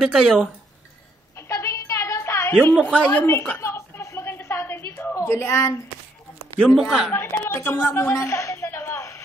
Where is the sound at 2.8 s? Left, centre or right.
Centre.